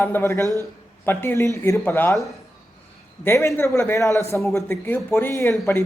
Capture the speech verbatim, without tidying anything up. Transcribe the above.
சார்ந்தவர்கள் பட்டியலில் இருப்பதால் தேவேந்திரகுல வேளாளர் சமூகத்துக்கு பொறியியல் படி.